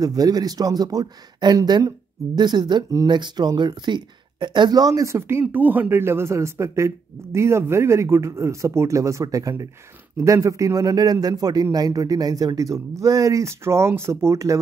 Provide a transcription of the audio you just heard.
A very, very strong support. And then this is the next stronger. See, as long as 15,200 levels are respected, these are very, very good support levels for Tech 100. Then 15,100 and then 14,920, 970 zone. Very strong support level.